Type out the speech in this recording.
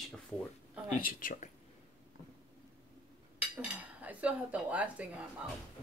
A four. Okay. You should try. I still have the last thing in my mouth.